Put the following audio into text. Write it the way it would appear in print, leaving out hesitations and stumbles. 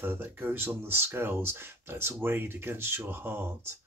That goes on the scales, that's weighed against your heart.